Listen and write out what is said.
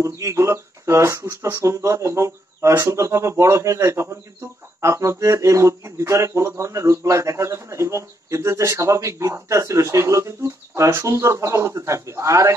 মুরগিগুলো সুস্থ সুন্দর এবং সুন্দরভাবে বড় হয়ে যায়, তখন কিন্তু আপনাদের এই মুরগির ভিতরে কোনো ধরনের রোগবালাই দেখা যাবে না এবং এদের যে স্বাভাবিক বৃদ্ধিটা ছিল সেগুলো কিন্তু সুন্দরভাবে হতে থাকবে। আর।